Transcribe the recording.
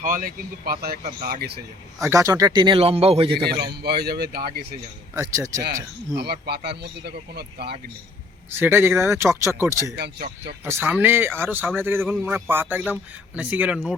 খাওয়ালে কিন্তু পাতায় একটা দাগ এসে যাবে। আর গাছ অনেকটা টেনে লম্বাও হয়ে যেতে পারে। টেনে লম্বা হয়ে যাবে, দাগ এসে যাবে। আচ্ছা আচ্ছা আচ্ছা। আবার পাতার মধ্যে দেখো কোনো দাগ নেই। সেটাই দেখতে পাবেন চকচক করছে। একদম চকচক। আর সামনে, আরো সামনে থেকে দেখুন, মানে পাতা একদম মানে সে গেল।